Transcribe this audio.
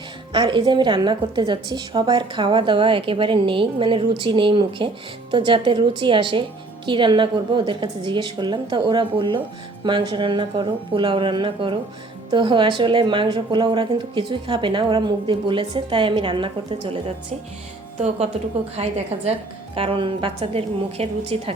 আর এই যে আমি রান্না করতে যাচ্ছি, সবার খাওয়া দাওয়া একেবারে নেই, মানে রুচি নেই মুখে। তো যাতে রুচি আসে কি রান্না করব ওদের কাছে জিজ্ঞেস করলাম, তো ওরা বলল মাংস রান্না করো, পোলাও রান্না করো। তো আসলে মাংস পোলাও ওরা কিন্তু কিছুই খাবে না, ওরা মুখ দিয়ে বলেছে, তাই আমি রান্না করতে চলে যাচ্ছি। তো কতটুকু খাই দেখা যাক, কারণ বাচ্চাদের মুখের রুচি থাকে।